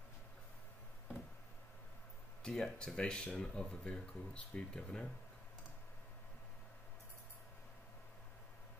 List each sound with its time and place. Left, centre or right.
2.4 s speech: centre